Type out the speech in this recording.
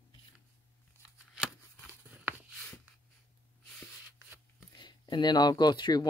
And then I'll go through